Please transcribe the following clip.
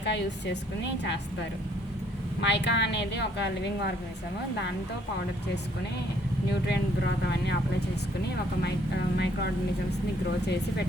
Use చేసుకుని చేస్తారు. Mica అనేది ఒక లివింగ్ ఆర్గానిజం. దాంతో పౌడర్ చేసుకుని న్యూట్రియంట్ బ్రోత్ అవన్నీ అప్లై చేసుకుని ఒక మైక్రో ఆర్గానిజమ్స్ని గ్రో చేసి.